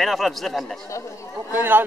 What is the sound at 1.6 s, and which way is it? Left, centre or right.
Speech, right.